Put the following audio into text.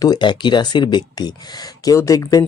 একই রাশির ব্যক্তি। কেউ দেখবেন।